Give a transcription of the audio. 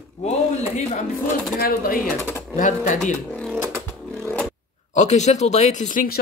Wow، اللهيب عم بيفوز بهذه الوضعية، بهذا التعديل. Okay، شلت وضعية ال sling.